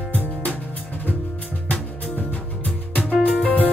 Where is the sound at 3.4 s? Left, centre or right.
Left.